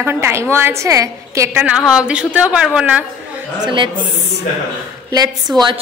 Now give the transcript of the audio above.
এখন টাইমও আছে, কেকটা না হওয়া অবধি শুতেও পারবো না। So let's watch.